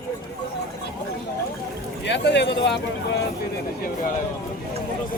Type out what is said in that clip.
येतो येतो आपण.